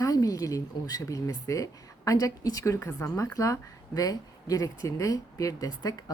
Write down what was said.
Bilgeliğin oluşabilmesi ancak içgörü kazanmakla ve gerektiğinde bir destek.